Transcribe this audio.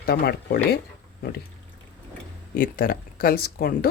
ಮಾಡ್ಕೊಳ್ಳಿ. ನೋಡಿ, ಈ ಥರ ಕಲಿಸ್ಕೊಂಡು.